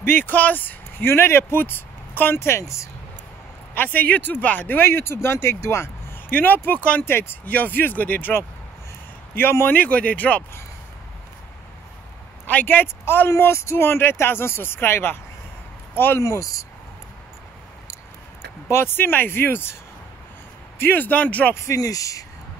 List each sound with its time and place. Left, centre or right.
0.0 s speech: left
3.7 s speech: left
6.3 s speech: left
9.8 s speech: centre
12.4 s speech: left
16.2 s speech: left
18.7 s speech: left
20.8 s speech: left
21.6 s speech: left